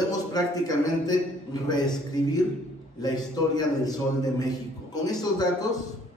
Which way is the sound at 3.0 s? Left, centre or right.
Centre.